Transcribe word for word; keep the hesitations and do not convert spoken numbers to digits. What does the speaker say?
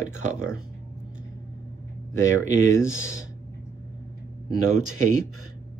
Cover. There is no tape.